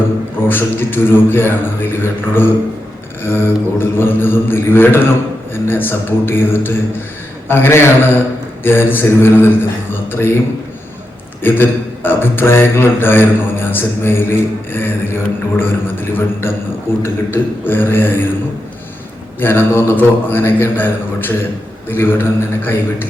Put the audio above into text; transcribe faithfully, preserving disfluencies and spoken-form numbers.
റോഷൻ ചിറ്റൂരും ഒക്കെയാണ് ദിലീപേട്ടനോട് ഏഹ്, കൂടുതൽ പറഞ്ഞതും. ദിലീപേട്ടനും എന്നെ സപ്പോർട്ട് ചെയ്തിട്ട് അങ്ങനെയാണ് ഞാൻ സിനിമയിൽ നിൽക്കുന്നത്. അത്രയും എതിർ അഭിപ്രായങ്ങളുണ്ടായിരുന്നു. ഞാൻ സിനിമയിൽ ദിലീപേട്ടന്റെ കൂടെ വരുമ്പോൾ ദിലീപേട്ടന്റെ അന്ന് കൂട്ടുകെട്ട് വേറെയായിരുന്നു. ഞാനന്ന് വന്നപ്പോൾ അങ്ങനെയൊക്കെ ഉണ്ടായിരുന്നു. പക്ഷേ ദിലീപേട്ടൻ എന്നെ കൈവിട്ടില്ല.